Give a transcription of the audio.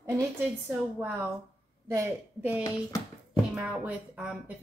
And it did so well that they came out with, if